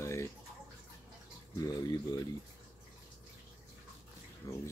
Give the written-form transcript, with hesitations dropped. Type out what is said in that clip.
Love you, buddy. Always.